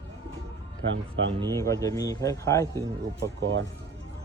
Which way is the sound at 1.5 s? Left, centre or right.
Centre.